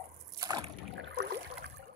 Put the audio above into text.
(no speech)